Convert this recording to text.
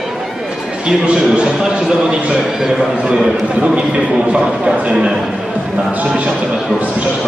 I ruszyły 16 zawodniczek rywalizuje w drugim biegu kwalifikacyjnym na 3000 metrów z przeszkodą.